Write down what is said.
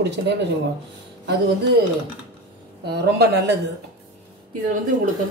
குடிச்சுட்டேன்னு வச்சுக்கோங்க, அது வந்து ரொம்ப நல்லது. இது வந்து உங்களுக்கு.